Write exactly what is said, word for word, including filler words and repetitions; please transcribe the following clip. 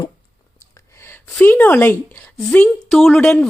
ஃபீனாலை zinc தூளுடன்.